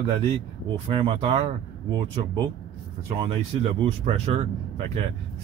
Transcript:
D'aller au frein moteur ou au turbo. On a ici le boost pressure. Fait que